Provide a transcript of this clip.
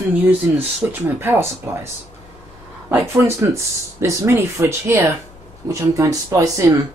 Using Switchmo power supplies. Like for instance, this mini fridge here, which I'm going to splice in.